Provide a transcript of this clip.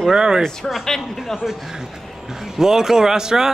Where are we? Restaurant, you know. Local restaurant?